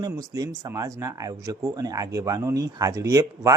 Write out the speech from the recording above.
અને મુસ્લિમ સમાજના આયોજકો અને આગેવાનોની હાજરીએ.